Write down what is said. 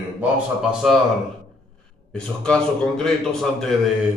Vamos a pasar esos casos concretos antes de